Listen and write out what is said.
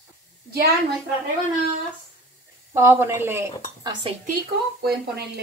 Ya nuestras rebanadas, vamos a ponerle aceitico, pueden ponerle